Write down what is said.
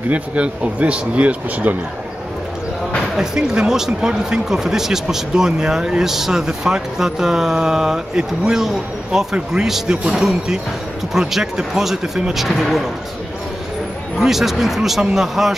Significance of this year's Posidonia? I think the most important thing of this year's Posidonia is the fact that it will offer Greece the opportunity to project a positive image to the world. Greece has been through some harsh